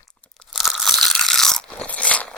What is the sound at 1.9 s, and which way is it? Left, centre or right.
Crunch, left.